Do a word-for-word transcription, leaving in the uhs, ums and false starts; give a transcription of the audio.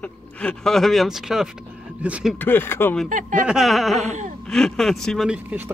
Aber wir haben es geschafft. Wir sind durchgekommen. Sind wir nicht gestrandet.